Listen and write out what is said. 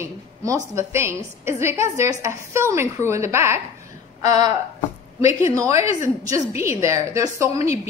Most of the things is because there's a filming crew in the back making noise and just being there. There's so many.